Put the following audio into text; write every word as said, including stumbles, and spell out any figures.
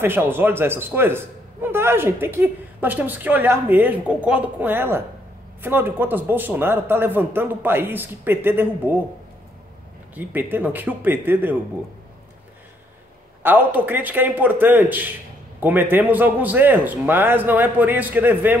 Fechar os olhos a essas coisas? Não dá, gente. Tem que, nós temos que olhar mesmo. Concordo com ela. Afinal de contas, Bolsonaro está levantando o país que P T derrubou. Que P T não, que o P T derrubou. A autocrítica é importante. Cometemos alguns erros, mas não é por isso que devemos